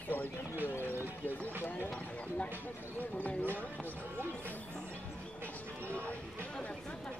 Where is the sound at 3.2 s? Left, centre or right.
Left.